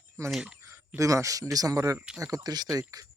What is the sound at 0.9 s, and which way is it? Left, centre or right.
Speech, right.